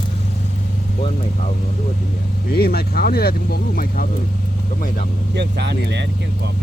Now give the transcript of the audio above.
บนไม่ขาวเนาะหรือว่าสีเนี่ย นี่ไม้ขาวนี่แหละที่ผมบอกลูกไม้ขาวตัวนี้ ก็ไม่ดำ เคียงสานี่แหละเคียงกรอบ